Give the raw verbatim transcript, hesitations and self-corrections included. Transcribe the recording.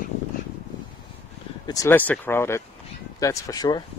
It's less crowded, that's for sure.